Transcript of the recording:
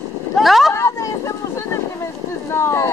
No! Jestem murzynem, nie mężczyzną.